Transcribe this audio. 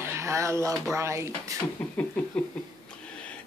Hella bright.